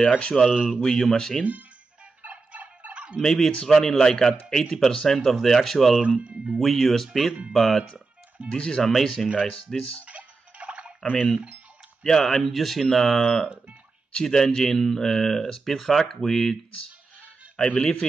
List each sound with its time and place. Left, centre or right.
0.2 s a man's voice: left
0.8 s speech: centre
2.2 s fowl: right
3.2 s speech: centre
6.2 s speech: right
6.6 s speech: centre
8.5 s a man's voice: left
8.8 s speech: centre
10.0 s tick-tock: right
11.1 s speech: left
12.0 s speech: centre
17.6 s a man's voice: left